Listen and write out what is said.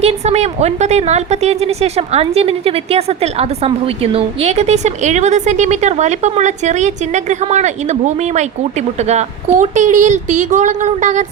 Indian സമയം 9:45 ശേഷം 5 minute വ്യത്യാസത്തിൽ അത് സംഭവിക്കുന്നു. ഏകദേശം 70 സെന്റിമീറ്റർ വലിപ്പമുള്ള ചെറിയ ചിഹ്നഗ്രഹമാണ് ഇന്ന് ഭൂമിയുമായി കൂട്ടിമുട്ടുക. കൂട്ടിയിടിയിൽ തീഗോളങ്ങൾ ഉണ്ടാകാൻ